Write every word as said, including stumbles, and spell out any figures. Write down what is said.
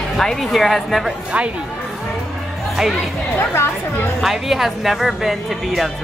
Ivy here has never, Ivy. Ivy. Ivy has never been to B-Dubs.